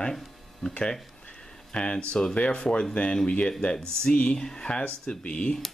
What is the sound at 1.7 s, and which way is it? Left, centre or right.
Speech, left.